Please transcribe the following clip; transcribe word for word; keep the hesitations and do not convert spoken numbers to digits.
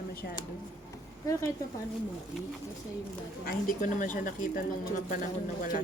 Masyado. Pero kahit pa paano umuwi. Kasi yung dati. Ah, hindi ko naman siya nakita nung mga panahon na wala.